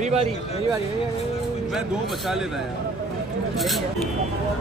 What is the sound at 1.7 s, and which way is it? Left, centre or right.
Speech, centre.